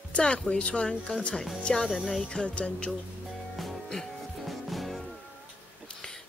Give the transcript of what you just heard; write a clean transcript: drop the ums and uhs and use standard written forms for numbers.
再回穿刚才加的那一颗珍珠。